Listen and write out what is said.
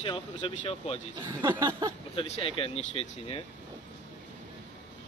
Żeby się ochłodzić. Bo wtedy się ekran nie świeci, nie?